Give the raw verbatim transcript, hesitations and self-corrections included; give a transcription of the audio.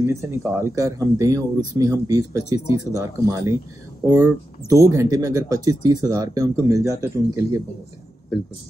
में से निकाल कर हम दें और उसमें हम बीस पच्चीस तीस हज़ार कमा लें, और दो घंटे में अगर पच्चीस तीस हज़ार रुपये उनको मिल जाता है तो उनके लिए बहुत है। बिल्कुल।